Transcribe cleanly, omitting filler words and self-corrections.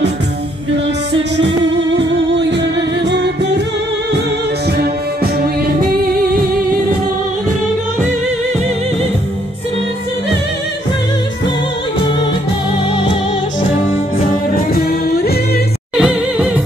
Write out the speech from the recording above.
Glas se čuje oko raše, čuje mirno dragari, sve se diže što je naše, zar duri.